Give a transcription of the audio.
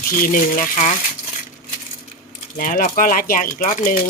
ทีหนึ่งนะคะ แล้วเราก็รัดยางอีกรอบนึง